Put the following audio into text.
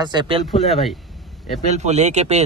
अप्रैल फूल है भाई, अप्रैल फूल, एक अप्रैल।